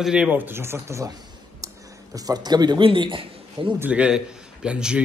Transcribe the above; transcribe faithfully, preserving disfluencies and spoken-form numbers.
Le porte ci ho fatto fare per farti capire, quindi è inutile che piangi.